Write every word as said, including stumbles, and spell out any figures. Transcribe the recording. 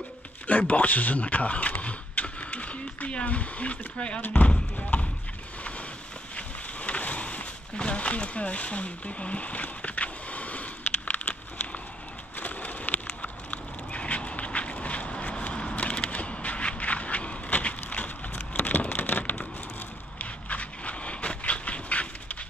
No boxes in the car. Just use the um, use the crate. I don't know if it's out. Because I feel like it's gonna be a big one.